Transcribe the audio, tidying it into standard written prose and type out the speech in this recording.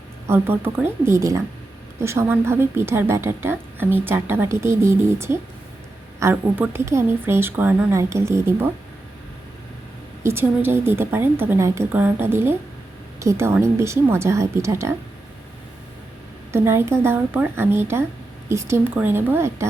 অল্প অল্প করে দিয়ে দিলাম। তো সমানভাবে পিঠার ব্যাটারটা আমি চারটা বাটিতেই দিয়ে দিয়েছি। আর উপর থেকে আমি ফ্রেশ করানো নারকেল দিয়ে দিব। ইচ্ছে অনুযায়ী দিতে পারেন, তবে নারকেল করানোটা দিলে খেতে অনেক বেশি মজা হয় পিঠাটা। তো নারকেল দেওয়ার পর আমি এটা স্টিম করে নেব একটা।